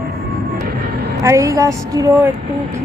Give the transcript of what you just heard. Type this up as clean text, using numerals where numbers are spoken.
আর এই গাছটিরও একটু।